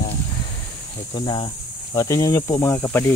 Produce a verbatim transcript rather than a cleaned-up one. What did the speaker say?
Ito na. O, tingnan nyo po mga kapadi.